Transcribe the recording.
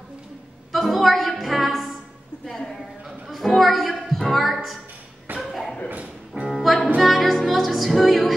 Before you pass, Better. Before you part, Okay. What matters most is who you